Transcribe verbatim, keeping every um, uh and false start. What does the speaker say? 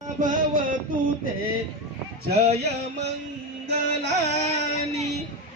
भवतु ते जय मंगलानी.